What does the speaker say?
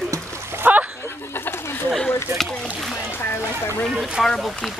Music camp was the worst experience of my entire life. I roomed with horrible people.